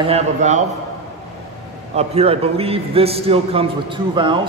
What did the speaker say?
I have a valve up here. I believe this still comes with two valves.